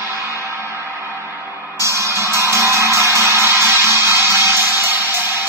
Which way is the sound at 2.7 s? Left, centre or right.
Right.